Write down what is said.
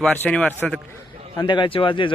वार शनिवार, संध्याकाळचे वाजले.